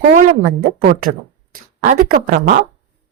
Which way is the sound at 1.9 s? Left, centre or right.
Right.